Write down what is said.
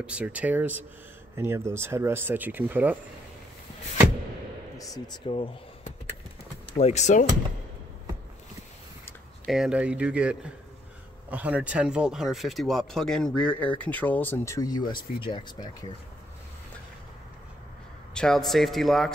Rips or tears, and you have those headrests that you can put up. These seats go like so. And you do get 110 volt, 150 watt plug-in, rear air controls, and two USB jacks back here. Child safety locks.